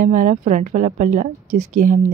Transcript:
हमारा फ्रंट वाला पल्ला जिसकी हमने।